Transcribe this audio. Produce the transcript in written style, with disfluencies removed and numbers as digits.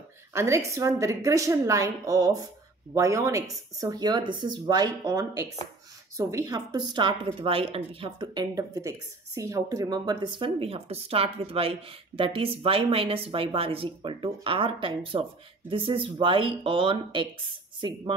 And the next one, the regression line of y on x. So here this is y on x. So we have to start with y and we have to end up with x. See how to remember this one? We have to start with y, that is y minus y bar is equal to r times of, this is y on x, sigma.